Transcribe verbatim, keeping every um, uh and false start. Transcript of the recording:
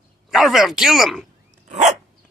Garfield, kill him!